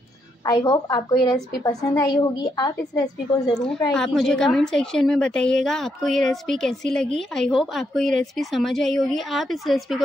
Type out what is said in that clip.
I hope आपको ये recipe पसंद आई होगी। आप इस रेसिपी को ज़रूर ट्राई आप मुझे कमेंट सेक्शन में बताइएगा आपको ये रेसिपी कैसी लगी। I hope आपको ये रेसिपी समझ आई होगी। आप इस रेसिपी को।